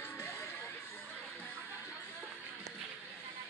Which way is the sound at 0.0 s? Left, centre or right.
Left.